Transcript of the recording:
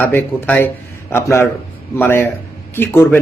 যাবে, কোথায় আপনার মানে কি করবেন।